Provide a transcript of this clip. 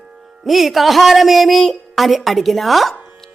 మీకాహారమేమి అని అడిగినా.